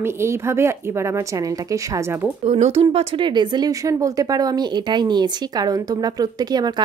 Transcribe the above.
আমি এইভাবে এবার আমার চ্যানেলটাকে সাজাবো। তো নতুন বছরের রেজলিউশন বলতে পারো আমি এটাই নিয়েছি, কারণ তোমরা প্রত্যেকেই আমার